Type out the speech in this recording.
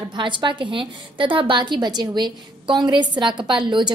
भाजपा के हैं तथा बाकी बचे हुए कांग्रेस, राकपा, लोजपा।